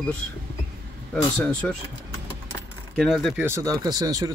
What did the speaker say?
Ön sensör. Genelde piyasada arka sensörü.